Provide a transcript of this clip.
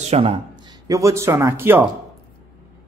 Adicionar. Eu vou adicionar aqui, ó.